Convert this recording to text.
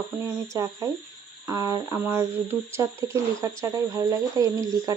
তখনই আমি চা খাই। আর আমার দুধ চার থেকে লিকার চাটাই ভালো লাগে, তাই আমি লিকার।